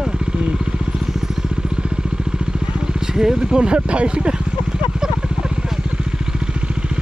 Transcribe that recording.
छेद को ना टाइट कर।